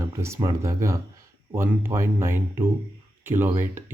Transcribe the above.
Press ಮಾಡಿದಾಗ 1.92 kilowatt.